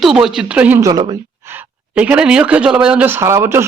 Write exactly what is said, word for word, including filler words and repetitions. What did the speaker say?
বৈচিত্র্যহীন জলবায়ু। এখানে নিরক্ষীয় জলবায়ু অঞ্চল সারা বছর।